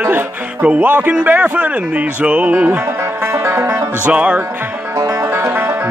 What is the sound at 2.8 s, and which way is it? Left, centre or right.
Music, right.